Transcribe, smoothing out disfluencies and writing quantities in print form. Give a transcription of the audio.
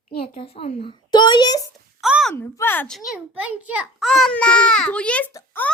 Nie, to jest ona. To jest on! Patrz! Niech będzie ona! To jest.